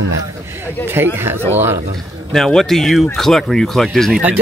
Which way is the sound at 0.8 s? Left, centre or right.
Right.